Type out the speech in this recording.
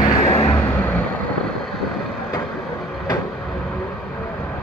(no speech)